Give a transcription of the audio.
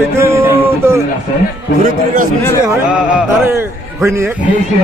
এইটো তো ধৰিত্ৰী ৰাজবংশী হয়, তাৰে ঘৈণীয়েক।